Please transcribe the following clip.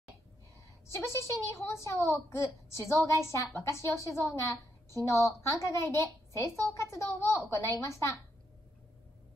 志布志市に本社を置く酒造会社若潮酒造が昨日、繁華街で清掃活動を行いました。